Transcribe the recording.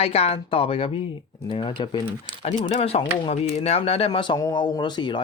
ายการต่อไปครับพี่เนื้อจะเป็น อันนี้ผมได้มาสององค์ครับพี่นะครับนะได้มาสององค์เอาองค์ละ400